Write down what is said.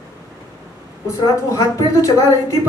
उस रात वो हाथ पैर तो चला रही थी।